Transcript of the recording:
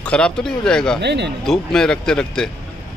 खराब तो नहीं हो जाएगा? नहीं। धूप में रखते रखते।